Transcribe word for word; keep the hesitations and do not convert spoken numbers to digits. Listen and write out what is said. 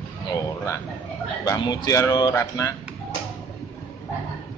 Ora. Mbah Muji karo Ratna.